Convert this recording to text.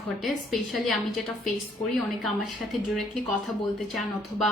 ঘটে। স্পেশালি আমি যেটা ফেস করি, অনেকে আমার সাথে ডিরেক্টলি কথা বলতে চান অথবা